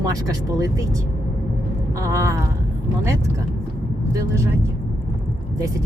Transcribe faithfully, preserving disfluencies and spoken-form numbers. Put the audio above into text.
Бумажка ж полетить, а монетка буде лежать. десять.